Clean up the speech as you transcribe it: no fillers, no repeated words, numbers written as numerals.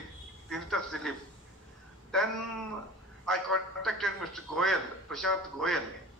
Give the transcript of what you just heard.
Tinnitus relief. Then I contacted Mr. Goyal, Prashant Goyal.